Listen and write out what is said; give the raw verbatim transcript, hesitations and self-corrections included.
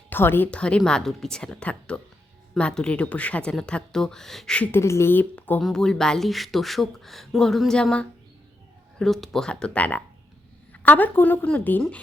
থরে থরে মাদুর বিছানো থাকতো। মাদুরের ওপর সাজানো থাকতো শীতের লেপ, কম্বল, বালিশ, তোষক, গরম জামা। রোদ পোহাতো তারা। আবার কোনো কোনো দিন।